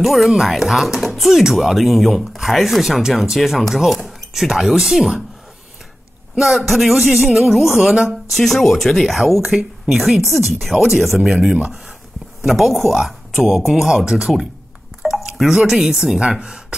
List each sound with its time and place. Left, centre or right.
0.0 s speech: centre
6.3 s speech: centre
11.1 s speech: centre
12.4 s speech: centre
15.1 s drip: centre
15.5 s speech: centre